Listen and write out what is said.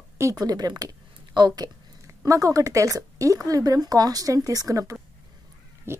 ఈక్విలిబ్రియంకి. Okay, మాకు ఒకటి తెలుసు, ఈక్విలిబ్రియం కాన్స్టెంట్ తీసుకున్నప్పుడు.